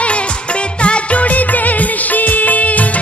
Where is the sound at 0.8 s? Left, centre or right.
Left.